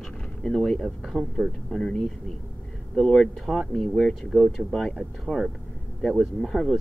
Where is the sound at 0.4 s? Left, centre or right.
Centre.